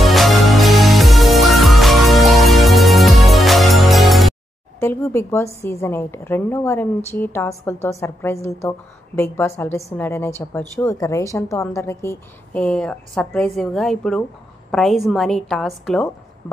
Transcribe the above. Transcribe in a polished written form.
Telugu Bigg Boss season 8 రెండో వారం నుంచి టాస్కులతో సర్ప్రైజులతో బిగ్ బాస్ అలరిస్తున్నాడనే చెప్పొచ్చు. ఇక రేషన్తో అందరికీ సర్ప్రైజివ్గా ఇప్పుడు ప్రైజ్ మనీ టాస్క్లో.